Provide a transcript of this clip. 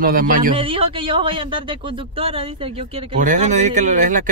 De mayo. Me dijo que yo voy a andar de conductora, dice, yo quiero que Por eso me dije que es la que